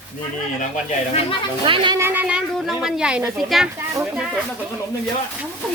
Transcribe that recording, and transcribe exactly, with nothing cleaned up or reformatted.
นี่นี่รางวัลใหญ่รางวัล ไหนไหนไหนไหนไหนดูรางวัลใหญ่หน่อยสิจ้า ไม่สนนะสนขนมอย่างเดียวอะ